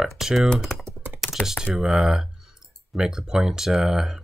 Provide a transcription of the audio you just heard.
Rect2, just to make the point.